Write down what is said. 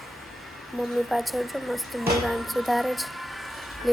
Mummy પાછળ જો મસ્ત મૂળાને સુધારે છે.